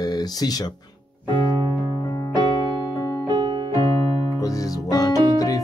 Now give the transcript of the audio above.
C sharp, because this is 1 2 3.